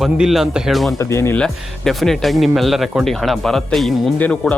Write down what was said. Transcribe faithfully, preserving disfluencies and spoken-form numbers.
ಬಂದಿಲ್ಲ ಅಂತ ಹೇಳುವಂಥದ್ದು ಏನಿಲ್ಲ. ಡೆಫಿನೆಟಾಗಿ ನಿಮ್ಮೆಲ್ಲರ ಅಕೌಂಟಿಗೆ ಹಣ ಬರುತ್ತೆ. ಇನ್ನು ಮುಂದೆನೂ ಕೂಡ.